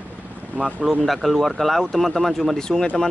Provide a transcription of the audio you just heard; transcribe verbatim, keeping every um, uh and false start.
Maklum ndak keluar ke laut teman-teman, cuma di sungai teman.